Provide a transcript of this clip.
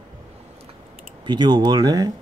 Video wall에.